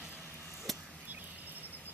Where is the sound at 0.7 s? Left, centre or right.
Centre.